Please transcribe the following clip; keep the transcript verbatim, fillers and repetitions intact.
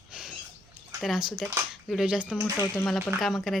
तर असू द्यात, व्हिडिओ जास्त मोठा होतो, मला पण कामं करायचं.